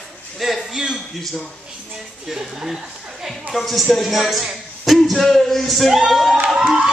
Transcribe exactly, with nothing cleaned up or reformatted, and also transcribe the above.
Nephew. You just gonna get it. Come to the stage next. D J singing.